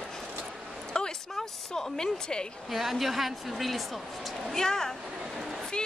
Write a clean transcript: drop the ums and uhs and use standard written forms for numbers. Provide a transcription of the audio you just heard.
Oh, it smells sort of minty. Yeah, and your hand feels really soft. Yeah.